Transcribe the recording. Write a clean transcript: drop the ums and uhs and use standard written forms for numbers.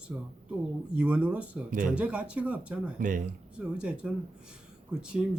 또 의원으로서 네. 존재 가치가 없잖아요. 네. 그래서 어제 저는 그 취임.